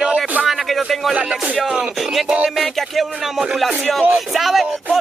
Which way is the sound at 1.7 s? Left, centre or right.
Centre.